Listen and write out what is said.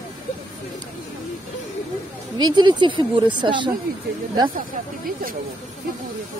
Видели те фигуры, Саша? Да, мы видели. Да? Саша, ты видел фигуры?